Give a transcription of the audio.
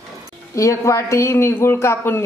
एक वाटी मी गूळ कापून.